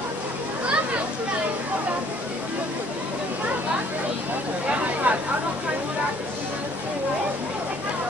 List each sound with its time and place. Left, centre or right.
5.1 s speech: right